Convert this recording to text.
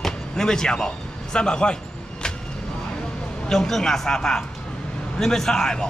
你欲食无？300块。中卷也300，你欲炒的无？